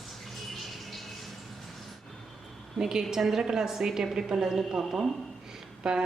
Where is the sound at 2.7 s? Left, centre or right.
Centre.